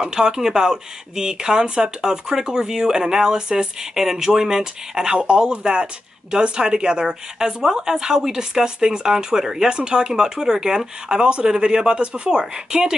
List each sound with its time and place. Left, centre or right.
0.0 s speech: centre